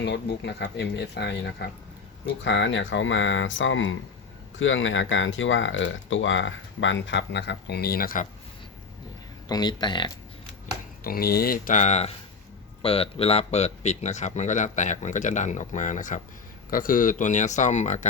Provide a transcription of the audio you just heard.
โน้ตบุ๊กนะครับ MSI นะครับ ลูกค้าเนี่ยเขามาซ่อมเครื่องในอาการที่ว่าตัวบานพับนะครับ ตรงนี้นะครับ ตรงนี้แตก ตรงนี้จะ เปิดเวลาเปิดปิดนะครับ มันก็จะแตกมันก็จะดันออกมานะครับ ก็คือตัวนี้ซ่อมอาการ